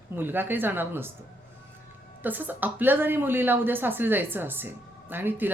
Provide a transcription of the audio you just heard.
मुलगा काही जाणार नसतो. तसंच आपल्या जरी मुलीला उद्या सासरी जायचं असेल आणि तिला.